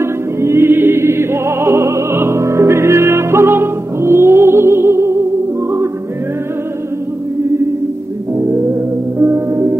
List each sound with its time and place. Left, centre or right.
0.0 s music: right
8.4 s music: right